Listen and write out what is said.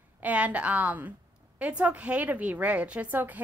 And it's okay to be rich. It's okay.